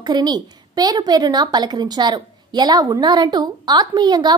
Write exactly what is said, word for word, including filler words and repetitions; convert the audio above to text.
ఒక్కరిని పేరు పేరున పలకరించారు. ఎలా ఉన్నారంటూ ఆత్మీయంగా.